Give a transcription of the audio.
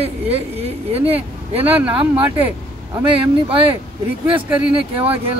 એને એના નામ માટે અમે એમની પાસે રિક્વેસ્ટ કરીને કહેવા ગયેલા.